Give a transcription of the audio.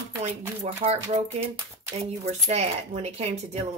Point you were heartbroken and you were sad when it came to dealing